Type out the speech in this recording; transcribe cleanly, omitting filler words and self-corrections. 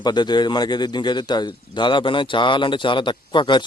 పద్ధతి మనకైతే దీనికైతే దాదాపు చాలా అంటే చాలా తక్కువ ఖర్చు.